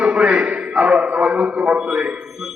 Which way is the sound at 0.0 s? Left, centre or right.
Right.